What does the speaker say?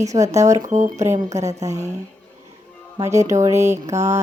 मी स्वतःवर खूप प्रेम करत आहे. माझे डोळे, कान.